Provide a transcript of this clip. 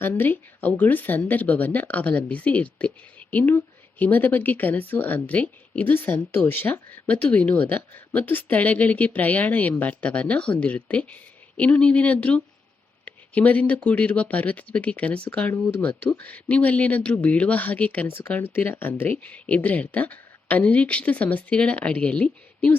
ಅಂದರೆ ಅವುಗಳು ಸಂದರ್ಭವನ್ನು ಅವಲಂಬಿಸಿ ಇರುತ್ತೆ. ಇನ್ನು ಹಿಮದ ಬಗ್ಗೆ ಕನಸು ಅಂದರೆ ಇದು ಸಂತೋಷ ಮತ್ತು ವಿನೋದ ಮತ್ತು ಸ್ಥಳಗಳಿಗೆ ಪ್ರಯಾಣ ಎಂಬ ಅರ್ಥವನ್ನು ಹೊಂದಿರುತ್ತೆ. ಇನ್ನು ನೀವೇನಾದರೂ ಹಿಮದಿಂದ ಕೂಡಿರುವ ಪರ್ವತದ ಬಗ್ಗೆ ಕನಸು ಕಾಣುವುದು ಮತ್ತು ನೀವು ಅಲ್ಲೇನಾದರೂ ಬೀಳುವ ಹಾಗೆ ಕನಸು ಕಾಣುತ್ತೀರಾ ಅಂದರೆ ಇದರ ಅರ್ಥ ಅನಿರೀಕ್ಷಿತ ಸಮಸ್ಯೆಗಳ ಅಡಿಯಲ್ಲಿ ನೀವು.